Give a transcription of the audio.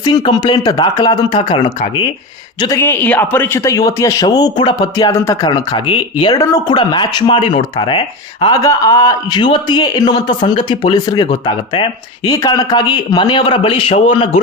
Missing complaint ದಾಖಲಾದಂತಹ ಕಾರಣಕ್ಕಾಗಿ, ಜೊತೆಗೆ ಈ ಅಪರಿಚಿತ ಯುವತಿಯ ಶವವೂ ಕೂಡ ಪತ್ತೆಯಾದಂತಹ ಕಾರಣಕ್ಕಾಗಿ ಎರಡನ್ನೂ ಕೂಡ ಮ್ಯಾಚ್ ಮಾಡಿ ನೋಡ್ತಾರೆ. ಆಗ ಆ ಯುವತಿಯೇ ಎನ್ನುವಂಥ ಸಂಗತಿ ಪೊಲೀಸರಿಗೆ ಗೊತ್ತಾಗುತ್ತೆ. ಈ ಕಾರಣಕ್ಕಾಗಿ ಮನೆಯವರ ಬಳಿ ಶವವನ್ನು.